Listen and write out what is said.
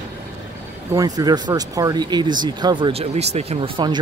Going through their first party A to Z coverage, at least they can refund your